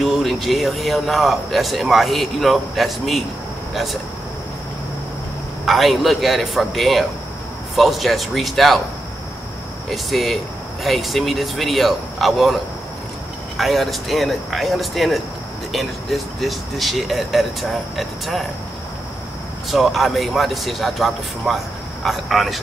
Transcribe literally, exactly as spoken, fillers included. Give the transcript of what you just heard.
Dude in jail, hell no. That's in my head, you know, that's me. That's it. I ain't look at it from damn. Folks just reached out and said, hey, send me this video. I wanna. I ain't understand it. I ain't understand it. The, this this this shit at, at a time at the time. So I made my decision. I dropped it for my. I honestly.